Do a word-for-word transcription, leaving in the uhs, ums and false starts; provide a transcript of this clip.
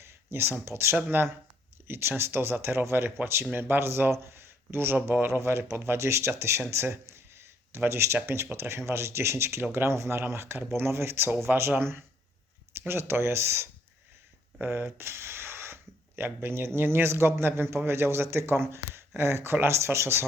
nie są potrzebne i często za te rowery płacimy bardzo dużo, bo rowery po dwadzieścia tysięcy, dwadzieścia pięć potrafią ważyć dziesięć kilogramów na ramach karbonowych, co uważam, że to jest, y, jakby nie, nie, niezgodne, bym powiedział, z etyką, e, kolarstwa szosowego.